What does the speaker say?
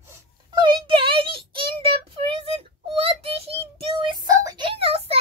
My daddy in the prison. What did he do? Is so innocent.